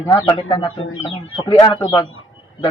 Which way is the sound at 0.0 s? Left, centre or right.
Centre.